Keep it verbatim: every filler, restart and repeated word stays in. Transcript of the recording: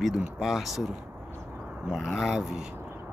Um pássaro, uma ave.